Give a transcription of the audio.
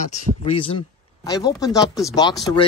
Reason. I've opened up this box already.